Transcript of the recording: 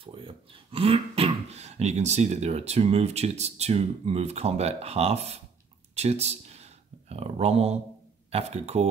For you. And you can see that there are two move chits, two move combat half chits, Rommel, Afrika Korps,